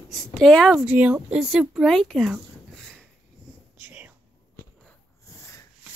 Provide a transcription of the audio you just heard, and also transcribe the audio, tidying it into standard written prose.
Stay out of jail is a breakout. Jail.